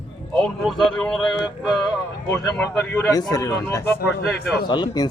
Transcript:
ಅವ್ರು 3750 ಘೋಷಣೆ ಮಾಡ್ತಾರೆ, ಇವ್ರು ಯಾಕೆ ಮಾಡೋಲ್ಲ ಅನ್ನುವಂಥ ಪ್ರಶ್ನೆ ಐತೆ. ಸ್ವಲ್ಪ.